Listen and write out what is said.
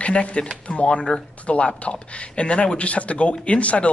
Connected the monitor to the laptop. And then I would just have to go inside of